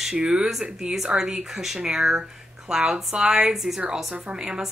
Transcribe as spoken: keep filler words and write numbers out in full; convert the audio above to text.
Shoes. These are the Cushionaire Cloud Slides. These are also from Amazon.